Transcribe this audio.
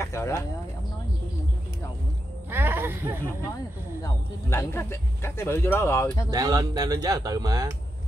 Cắt rồi đó. Trời ơi, ông nói gì mà cho tôi gầu. Ông nói là tôi còn gầu thêm. Lạnh cắt cái bự chỗ đó rồi. Đang lên giá từ từ mà.